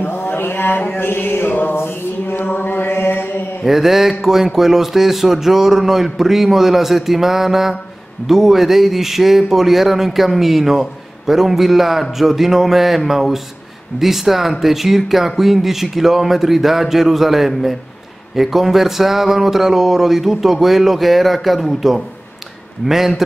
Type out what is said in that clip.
Gloria a Dio, Signore. Ed ecco, in quello stesso giorno, il primo della settimana, due dei discepoli erano in cammino per un villaggio di nome Emmaus, distante circa 15 chilometri da Gerusalemme, e conversavano tra loro di tutto quello che era accaduto. Mentre